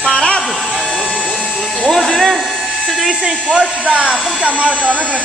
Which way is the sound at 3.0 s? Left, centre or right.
Centre.